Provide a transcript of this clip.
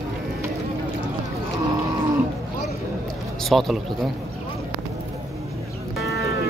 Sotilibdi-da.